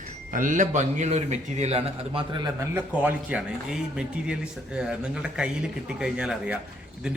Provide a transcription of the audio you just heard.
നല്ല ഭംഗിയുള്ള ഒരു മെറ്റീരിയലാണ്. അത് മാത്രമല്ല നല്ല ക്വാളിറ്റിയാണ്. ഈ മെറ്റീരിയൽ നിങ്ങളുടെ കയ്യിൽ കിട്ടിക്കഴിഞ്ഞാൽ അറിയാം ഇതിന്റെ.